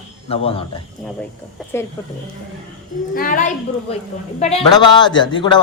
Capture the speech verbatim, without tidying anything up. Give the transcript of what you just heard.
എന്നാ പോന്നോട്ടെ. എന്നാ പോയിക്കോ, ചെരുപ്പിട്ട് പോയിക്കോ. നാളെ ഇബ്രു പോയിക്കോ ഇവിടെ. ഇവിടെ വാ, ആദ്യം കൂടെ.